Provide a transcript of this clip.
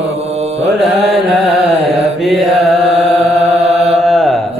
لنا فيها.